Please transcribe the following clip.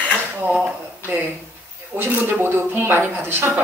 네. 오신 분들 모두 복 많이 받으시기 바랍니다.